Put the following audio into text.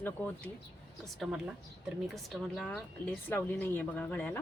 नको होती कस्टमरला, तर मी कस्टमरला लेस लावली नाही आहे बघा गळ्याला.